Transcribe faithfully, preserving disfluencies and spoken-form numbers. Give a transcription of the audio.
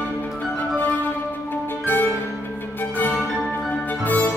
(no speech)